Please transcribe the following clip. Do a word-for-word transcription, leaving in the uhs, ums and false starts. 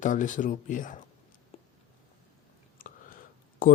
રૂપિયા.